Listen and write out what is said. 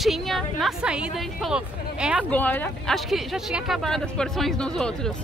Tinha, na saída, a gente falou, é agora. Acho que já tinha acabado as porções nos outros.